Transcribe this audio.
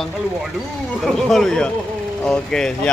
38. 38 ya. Oke, siap.